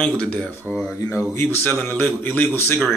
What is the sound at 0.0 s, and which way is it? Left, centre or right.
Speech, centre.